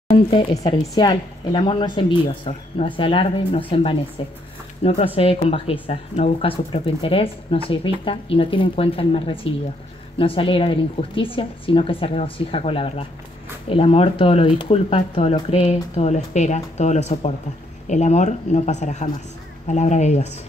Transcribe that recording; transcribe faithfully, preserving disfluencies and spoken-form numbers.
Es servicial, el amor no es envidioso, no hace alarde, no se envanece, no procede con bajeza, no busca su propio interés, no se irrita y no tiene en cuenta el mal recibido. No se alegra de la injusticia, sino que se regocija con la verdad. El amor todo lo disculpa, todo lo cree, todo lo espera, todo lo soporta. El amor no pasará jamás. Palabra de Dios.